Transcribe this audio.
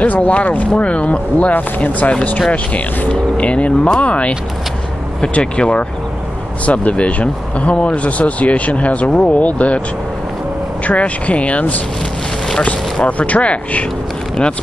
There's a lot of room left inside this trash can. And in my particular subdivision, the Homeowners Association has a rule that trash cans are for trash. You're not